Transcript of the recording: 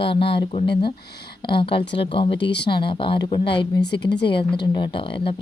കാരണം ആരുക്കൊണ്ട് ഇന്ന് കൾച്ചറൽ കോമ്പറ്റീഷനാണ്. അപ്പോൾ ആരുക്കൊണ്ട് ലൈറ്റ് മ്യൂസിക്കിന് ചേർന്നിട്ടുണ്ട് കേട്ടോ. എല്ലാ.